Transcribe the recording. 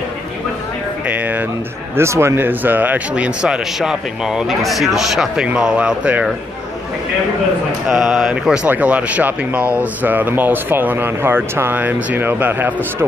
And this one is actually inside a shopping mall. You can see the shopping mall out there. And of course, like a lot of shopping malls, the mall's fallen on hard times. You know, about half the